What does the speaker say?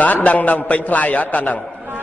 អត់ដឹងនៅពេញថ្លៃអត់កាលហ្នឹង?